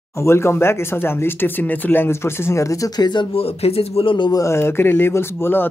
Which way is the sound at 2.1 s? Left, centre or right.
Left.